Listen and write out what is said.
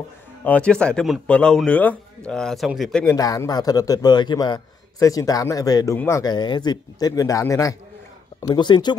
Chia sẻ thêm một flow nữa trong dịp Tết Nguyên đán, và thật là tuyệt vời khi mà C98 lại về đúng vào cái dịp Tết Nguyên đán thế này. Mình cũng xin chúc.